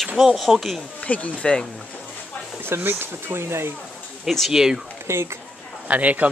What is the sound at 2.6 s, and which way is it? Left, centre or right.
Speech, right.